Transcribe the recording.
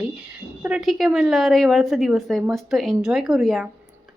तर ठीक आहे म्हणलं, रविवारचा दिवस आहे, मस्त एन्जॉय करूया.